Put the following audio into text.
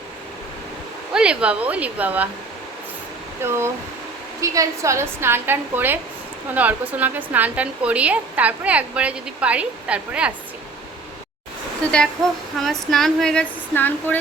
ওলে বাবা, ওলে বাবা। তো ঠিক আছে, চলো স্নান টান করে তোমাদের অর্কসোনাকে স্নান টান করিয়ে তারপরে একবারে যদি পারি তারপরে আসছি। তো দেখো আমার স্নান হয়ে গেছে, স্নান করে।